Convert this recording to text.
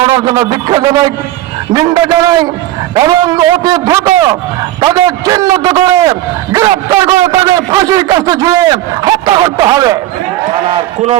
জন্য দীক্ষা জানাই, নিন্দা জানাই এবং অতি দ্রুত তাদের চিহ্নিত করে গ্রেপ্তার করে তাদের ফাঁসির কাছে ঝুলে হত্যা করতে হবে। থানার কোনো।